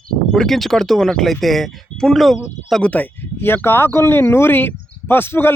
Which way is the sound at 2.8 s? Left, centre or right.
Left.